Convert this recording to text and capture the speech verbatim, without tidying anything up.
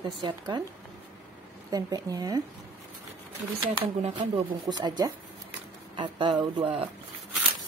Kita siapkan tempenya. Jadi saya akan gunakan dua bungkus aja atau dua.